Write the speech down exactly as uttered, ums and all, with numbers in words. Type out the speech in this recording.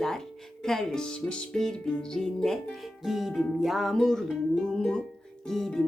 Karışmış birbirine, giydim yağmurluğumu, giydim.